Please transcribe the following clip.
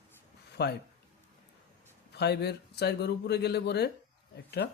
5, 5-এর 4 ঘর উপরে গেলে পরে একটা।